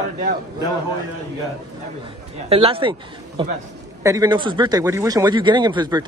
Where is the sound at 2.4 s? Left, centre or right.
Centre.